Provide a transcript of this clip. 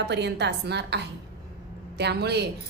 पर्यंत असणार आहे. त्यामुळे.